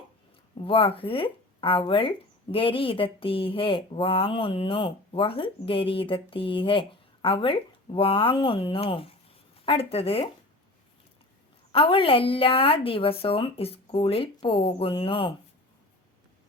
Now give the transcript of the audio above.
വഹ് അവൾ, ഗരീദത്തീഹെ വാങ്ങുന്നു. വഹ് ഗരീദത്തീഹെ അവൾ വാങ്ങുന്നു. അടുത്തത്, അവൾ എല്ലാ ദിവസവും സ്കൂളിൽ പോകുന്നു.